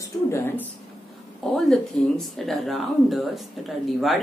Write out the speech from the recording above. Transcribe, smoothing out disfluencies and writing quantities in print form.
Students, all the things that are around us that are divided